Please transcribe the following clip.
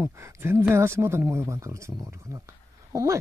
全然足元にも及ばんから、うちの能力なんか。ほんまや。